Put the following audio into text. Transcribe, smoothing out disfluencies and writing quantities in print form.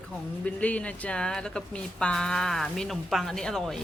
ของบิลลี่นะจ๊ะ แล้วก็มีปลา มีขนมปังอันนี้อร่อย